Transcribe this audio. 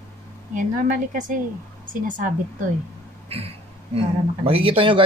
Yan, normally kasi sinasabit to eh. Para Makikita nyo guys.